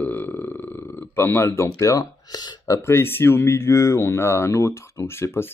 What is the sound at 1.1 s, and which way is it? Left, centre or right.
Speech, left.